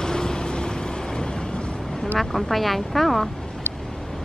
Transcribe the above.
Vamos acompanhar então, ó.